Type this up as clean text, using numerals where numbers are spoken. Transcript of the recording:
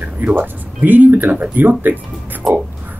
色があるじゃないですか。B リーグってなんか色って結構。